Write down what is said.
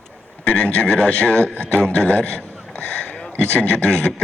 Birinci virajı döndüler. İkinci düzlükte.